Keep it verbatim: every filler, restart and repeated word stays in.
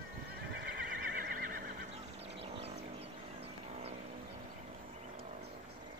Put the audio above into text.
(no speech)